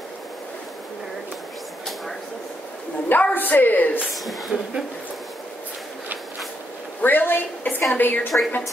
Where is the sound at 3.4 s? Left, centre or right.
Left.